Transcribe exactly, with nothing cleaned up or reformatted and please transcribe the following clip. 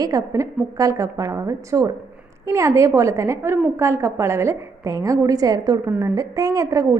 കപ്പിന് മുക്കാൽ കപ്പ് അളവ് ചോറ്. ഇനി അതേപോലെ തന്നെ ഒരു മുക്കാൽ കപ്പ് അളവിൽ തേങ്ങ കൂടി ചേർത്ത് കൊടുക്കുന്നുണ്ട്. തേങ്ങ എത്ര കൂടി